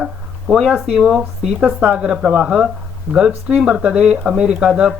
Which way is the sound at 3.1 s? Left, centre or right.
Left.